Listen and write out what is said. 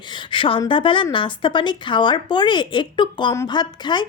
সন্ধ্যাবেলা নাস্তা পানি খাওয়ার পরে একটু কম ভাত খাই।